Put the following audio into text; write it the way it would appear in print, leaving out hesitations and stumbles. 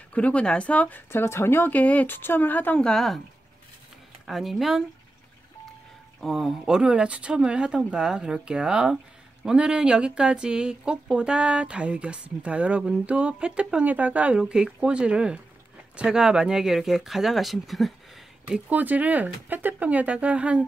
그리고 나서 제가 저녁에 추첨을 하던가 아니면 월요일날 추첨을 하던가 그럴게요. 오늘은 여기까지 꽃보다 다육이었습니다. 여러분도 페트병에다가 이렇게 이 꼬지를, 제가 만약에 이렇게 가져가신 분은 이 꼬지를 페트병에다가 한